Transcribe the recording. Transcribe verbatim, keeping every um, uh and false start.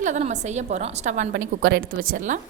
தான் நம்ம செய்ய போகிறோம். ஸ்டவ் ஆன் பண்ணி குக்கர் எடுத்து வச்சிடலாம்.